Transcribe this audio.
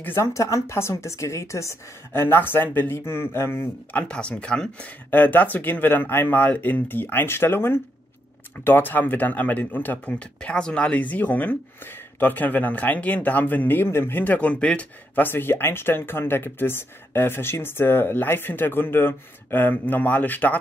Gesamte Anpassung des Gerätes nach seinem Belieben anpassen kann. Dazu gehen wir dann einmal in die Einstellungen. Dort haben wir dann einmal den Unterpunkt Personalisierungen. Dort können wir dann reingehen. Da haben wir neben dem Hintergrundbild, was wir hier einstellen können, da gibt es verschiedenste Live-Hintergründe, normale